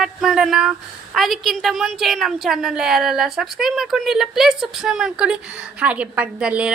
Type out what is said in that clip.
Start ಮಾಡೋಣ. ಅದಕ್ಕಿಂತ ಮುಂಚೆ ನಮ್ಮ ಚಾನಲ್ ಯಾರೆಲ್ಲ ಸಬ್ಸ್ಕ್ರೈಬ್ ಮಾಡ್ಕೊಂಡಿಲ್ಲ, ಪ್ಲೀಸ್ ಸಬ್ಸ್ಕ್ರೈಬ್ ಮಾಡ್ಕೊಳ್ಳಿ. ಹಾಗೆ ಪಕ್ಕದಲ್ಲಿರೋ